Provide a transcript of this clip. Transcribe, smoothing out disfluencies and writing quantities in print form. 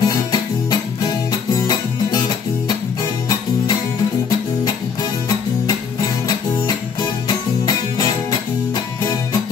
(no speech)